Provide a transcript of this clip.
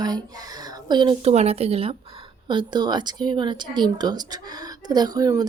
ওই জন্য একটু বানাতে গেলাম। তো আজকে আমি বানাচ্ছি ডিম টোস্ট। তো দেখো এর মধ্যে।